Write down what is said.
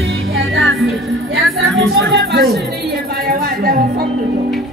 Yɛda ase. Yɛsɛ mo mohwɛ machine yie ma yɛwɔ a ɛdɛ wɔ fam dodo.